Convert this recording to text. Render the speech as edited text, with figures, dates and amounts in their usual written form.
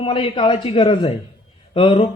तुम्हाला ही काळाची गरज आहे. रोप.